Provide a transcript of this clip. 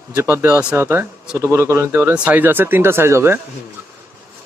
Zipper দেওয়া আছে হাতায়, ছোট বড় করে নিতে পারেন। সাইজ আছে, তিনটা সাইজ হবে।